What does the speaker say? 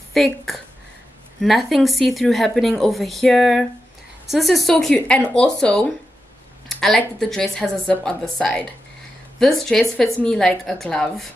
Thick, nothing see-through happening over here. So this is so cute. And also, I like that the dress has a zip on the side. This dress fits me like a glove.